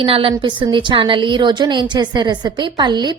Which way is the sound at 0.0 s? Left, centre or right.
Right.